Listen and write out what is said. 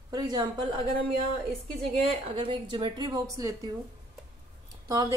for example अगर हम यहाँ इसकी जगह अगर मैं एक ज्योमेट्री बॉक्स लेती हूँ तो आप